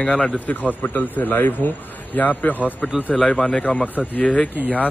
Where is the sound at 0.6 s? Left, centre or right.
Left.